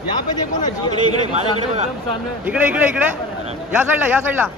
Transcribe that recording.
यहाँ पे देखो ना. इकडे इकडे, माझ्याकडे बघा. इकडे इकडे इकडे, या साईडला, या साईडला.